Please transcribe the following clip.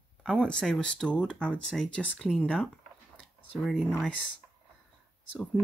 I won't say restored, I would say just cleaned up. It's a really nice sort of